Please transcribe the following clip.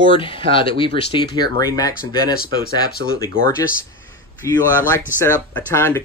Board that we've received here at MarineMax in Venice. Boat's absolutely gorgeous. If you like to set up a time to